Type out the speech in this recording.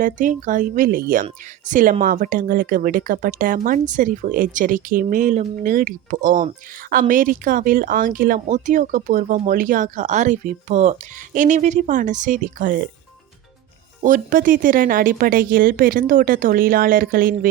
தேங்காய் விலையம். சில மாவட்டங்களுக்கு விடுக்கப்பட்ட மண் சரிவு எச்சரிக்கை மேலும் நீடிப்பு. அமெரிக்காவில் ஆங்கிலம் உத்தியோகபூர்வ மொழியாக அறிவிப்பு. இனி விரிவான செய்திகள். உற்பத்தி திறன் அடிப்படையில் பெருந்தோட்ட தொழிலாளர்களின்